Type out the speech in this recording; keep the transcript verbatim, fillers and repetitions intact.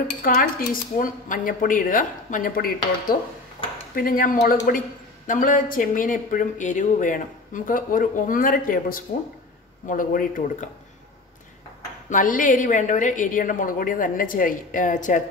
ഒരു കാൽ ടീസ്പൂൺ മഞ്ഞൾപ്പൊടി ഇടുക. മഞ്ഞൾപ്പൊടി ഇട്ട് കൊടുത്തു. പിന്നെ ഞാൻ മുളക് പൊടി, നമ്മൾ ചെമ്മീൻ എപ്പോഴും എരിവ് വേണം, നമുക്ക് ഒരു ഒന്നര ടേബിൾ സ്പൂൺ മുളക് പൊടി ഇട്ട് കൊടുക്കാം. നല്ല എരി വേണ്ടവർ എരിയേണ്ട മുളക് പൊടി തന്നെ.